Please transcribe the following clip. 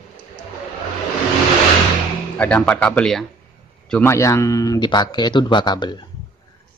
Ada 4 kabel ya. Cuma yang dipakai itu 2 kabel.